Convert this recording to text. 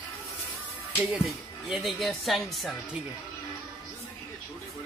ठीक है ठीक है, ये देखिए सैंक्शन, ठीक है।